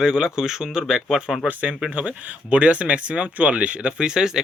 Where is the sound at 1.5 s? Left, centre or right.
Right.